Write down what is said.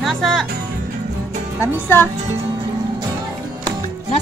Nasa lamisa.